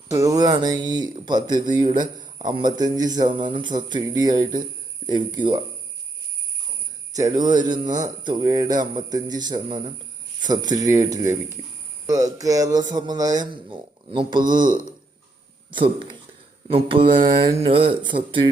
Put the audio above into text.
കർഷകർക്കാണ് ഈ പദ്ധതിയുടെ 55% സബ്സിഡിയായിട്ട് ലഭിക്കുക. ചെലവ് വരുന്ന തുകയുടെ 55% സബ്സിഡിയായിട്ട് ലഭിക്കും. കേരള സമുദായം 30,000 രൂപ സബ്സിഡി.